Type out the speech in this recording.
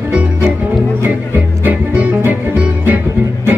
(no speech)